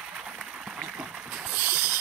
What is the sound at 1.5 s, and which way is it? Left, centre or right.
Owl, right.